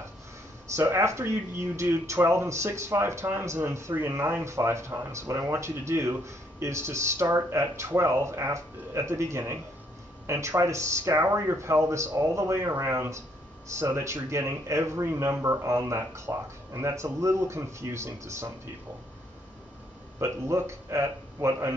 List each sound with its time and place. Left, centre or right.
0.9 s speech: right
4.5 s speech: right
20.2 s speech: right